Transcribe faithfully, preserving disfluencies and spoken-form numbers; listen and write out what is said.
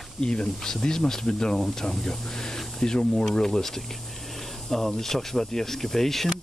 even. So these must have been done a long time ago. These are more realistic. Um, this talks about the excavation.